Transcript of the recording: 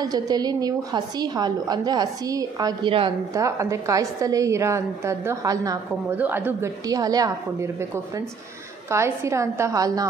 ಜೊತೆಯಲ್ಲಿ ನೀವು ಹಸಿ ಹಾಲು, ಅಂದರೆ ಹಸಿ ಆಗಿರೋ ಅಂಥ, ಅಂದರೆ ಕಾಯಿಸ್ದಲೇ ಇರೋ ಅಂಥದ್ದು ಹಾಲನ್ನ ಹಾಕೊಬೋದು. ಅದು ಗಟ್ಟಿ ಹಾಲೇ ಹಾಕ್ಕೊಂಡಿರಬೇಕು ಫ್ರೆಂಡ್ಸ್. ಕಾಯಿಸಿರೋ ಅಂಥ ಹಾಲನ್ನ.